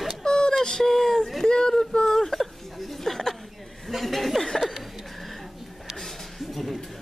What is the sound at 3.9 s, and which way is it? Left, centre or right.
Chuckle, centre.